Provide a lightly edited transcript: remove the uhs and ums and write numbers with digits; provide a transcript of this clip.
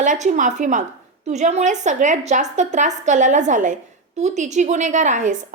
कलाची माफी माग. तुझ्यामुळे सगळ्यात जास्त त्रास कलाला झालाय. तू तिची गुन्हेगार आहेस.